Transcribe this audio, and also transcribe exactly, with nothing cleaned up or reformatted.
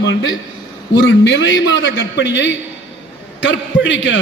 ஆண்டு ஒரு நிறை மாத கர்ப்பிணியை கற்பழிக்கிறார்.